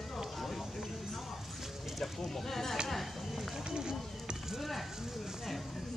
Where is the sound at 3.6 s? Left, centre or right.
Centre.